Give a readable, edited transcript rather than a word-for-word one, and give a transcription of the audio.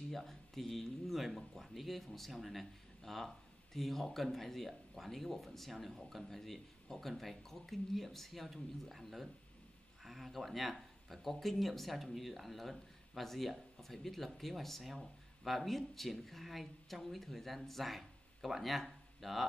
Ạ, thì những người mà quản lý cái phòng sale này này đó, thì họ cần phải gì ạ? Quản lý cái bộ phận sale này họ cần phải gì? Họ cần phải có kinh nghiệm sale trong những dự án lớn. Các bạn nha, phải có kinh nghiệm sale trong những dự án lớn và gì ạ? Họ phải biết lập kế hoạch sale và biết triển khai trong cái thời gian dài các bạn nha. Đó.